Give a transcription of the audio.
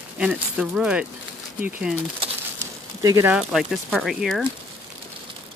And it's the root. You can dig it up, like this part right here.